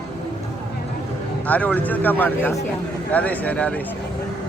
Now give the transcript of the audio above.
ആരും ഒളിച്ചു നിൽക്കാൻ പാടില്ല. രാധേശ്യാം, രാധേശ്യാം.